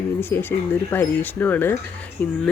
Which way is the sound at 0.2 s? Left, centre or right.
Left.